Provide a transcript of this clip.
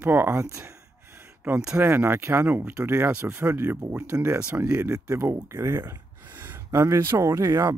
På att de tränar kanot och det är alltså följebåten där som ger lite vågor här. Men vi såg det.